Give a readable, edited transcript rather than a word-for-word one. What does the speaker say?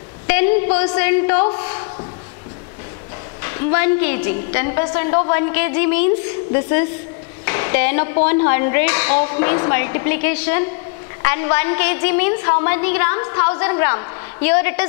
10% of 1 kg. 10% of 1 kg means this is 10 upon 100, of means multiplication, and 1 kg means how many grams? 1000 gram. Here it is.